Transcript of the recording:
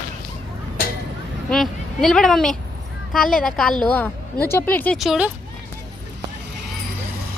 నిలబడ mummy. కాళ్ళేదా కాళ్ళు? నువ్వు చెప్పులు ఇటు చూడు.